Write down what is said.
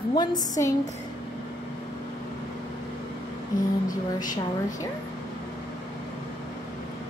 One sink and your shower here.